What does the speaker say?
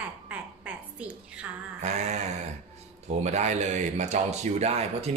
8884 ค่ะ โทรมาได้เลยมาจองคิวได้เพราะที่